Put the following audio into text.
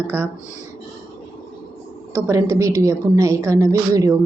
नका. तोपर्यंत भेटूया पुन्हा एका नव्या व्हिडिओ.